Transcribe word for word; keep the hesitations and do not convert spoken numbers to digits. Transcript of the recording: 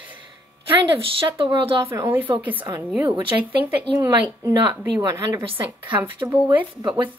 Kind of shut the world off and only focus on you, which I think that you might not be one hundred percent comfortable with, but with